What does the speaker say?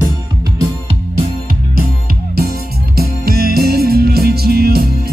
Te lo he dicho.